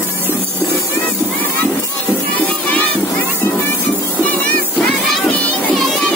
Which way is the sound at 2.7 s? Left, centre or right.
Left.